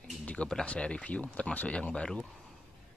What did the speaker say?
Juga pernah saya review, termasuk yang baru.